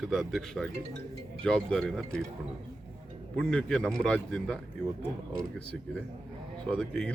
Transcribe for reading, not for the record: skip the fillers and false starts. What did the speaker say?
ಅಧ್ಯಕ್ಷರಾಗಿ ಜವಾಬ್ದಾರಿನ ತೆಗೆದುಕೊಂಡರು. ಪುಣ್ಯಕ್ಕೆ ನಮ್ಮ ರಾಜ್ಯದಿಂದ ಇವತ್ತು ಅವ್ರಿಗೆ ಸಿಕ್ಕಿದೆ. ಸೊ ಅದಕ್ಕೆ.